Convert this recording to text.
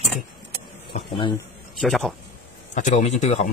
OK，好，我们消一下泡。啊，这个我们已经对位好。